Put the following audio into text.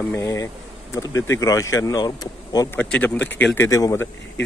में मतलब ऋतिक रोशन और बच्चे जब मतलब खेलते थे वो मतलब।